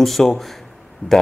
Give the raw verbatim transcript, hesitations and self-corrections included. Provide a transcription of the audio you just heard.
So the